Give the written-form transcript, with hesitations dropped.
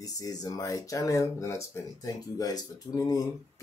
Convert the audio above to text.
This is my channel, Lennox Penny. Thank you guys for tuning in.